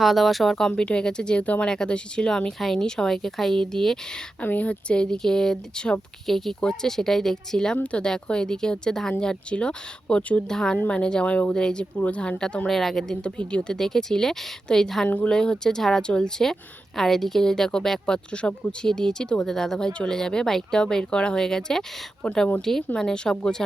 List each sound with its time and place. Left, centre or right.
0.0 s speech: centre
0.8 s speech: centre
1.7 s speech: centre
4.4 s speech: left
6.2 s speech: centre; by 10.4 s left
10.5 s speech: centre; by 11.5 s left
11.5 s speech: centre
12.6 s speech: centre
13.2 s speech: left
13.7 s speech: centre
15.0 s speech: left
15.3 s speech: centre
19.9 s speech: left
23.0 s speech: centre